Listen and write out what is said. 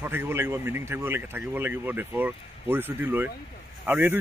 থাকিব লাগিব, মিনিং থাকিব লাগিব দেশৰ পৰিস্থিতি লৈ। আৰু এইটো।